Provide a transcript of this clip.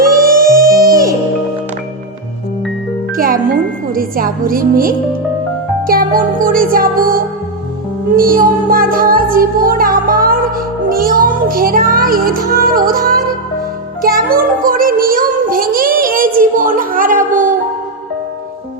কেমন করে যাব রে মেঘ, কেমন করে যাব? নিয়ম বাঁধা জীবন আমার, নিয়ম ঘেরা এধার ওধার, কেমন করে নিয়ম ভেঙে এ জীবন হারাবো?